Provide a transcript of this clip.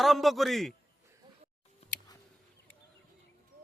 আরম্ভ করি।